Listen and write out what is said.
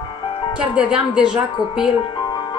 Chiar de aveam deja copil.